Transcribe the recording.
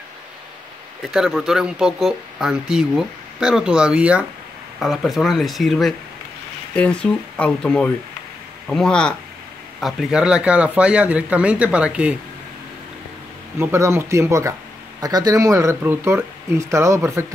Este reproductor es un poco antiguo, pero todavía a las personas les sirve en su automóvil. Vamos a aplicarle acá la falla directamente para que no perdamos tiempo acá. Acá tenemos el reproductor instalado perfectamente.